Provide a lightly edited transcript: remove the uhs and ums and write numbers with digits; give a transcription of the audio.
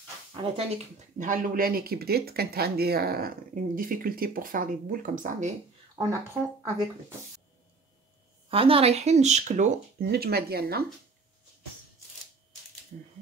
أنا تاني النهار الأولاني كي بديت كانت عندي une difficulté pour faire les boules comme ça, mais on apprend avec le temps. أنا رايحين نشكلو النجمة ديالنا.